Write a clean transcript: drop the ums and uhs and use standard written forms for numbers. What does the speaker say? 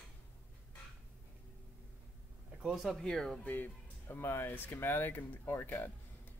A close-up here will be my schematic and OrCAD.